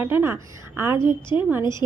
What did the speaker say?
না আজ হচ্ছে মানে।